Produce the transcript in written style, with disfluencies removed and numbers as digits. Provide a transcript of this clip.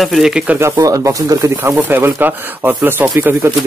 फिर एक एक करके आपको अनबॉक्सिंग करके दिखाऊंगा फेबल का और प्लस शॉपी का भी करके।